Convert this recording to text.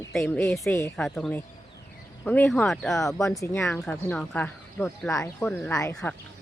เต็มเอเซค่ะ ตรงนี้ มันมีหอดบ่อนสิย่างค่ะ พี่น้องค่ะรถหลายคนหลายค่ะ